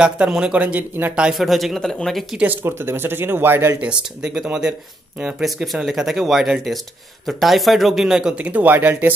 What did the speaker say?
Doctor মনে করেন যে ইনার টাইফয়েড হয়েছে কিনা, তাহলে ওনাকে কী টেস্ট করতে দেবেন? সেটা হচ্ছে কিন্তু ওয়াইডাল টেস্ট। দেখবে তোমাদের প্রেসক্রিপশনে লেখা থাকে ওয়াইডাল টেস্ট। তো টাইফয়েড রোগ নির্ণয় করতে কিন্তু ওয়াইডাল টেস্ট।